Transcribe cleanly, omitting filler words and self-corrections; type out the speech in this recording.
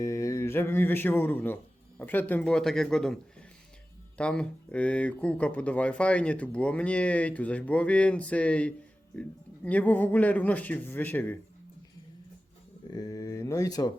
Żeby mi wysiewał równo. A przedtem było tak, jak godōm. Tam kōłka podawały fajnie, tu było mniej, tu zaś było wiyncej. Niy było w ôgōle równości w wysiewie. No i co?